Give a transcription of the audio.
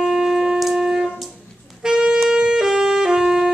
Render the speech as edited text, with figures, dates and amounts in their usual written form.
(no speech)